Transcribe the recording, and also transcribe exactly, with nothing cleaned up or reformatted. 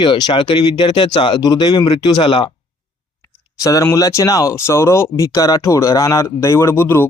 शाळकरी विद्यार्थ्याचा दुर्दैवी मृत्यू झाला. सदर मुलाचे नाव सौरव भिक्का राठोड, राहणार दहिवड बुद्रुक.